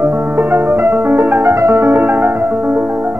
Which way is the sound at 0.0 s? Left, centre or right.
Right.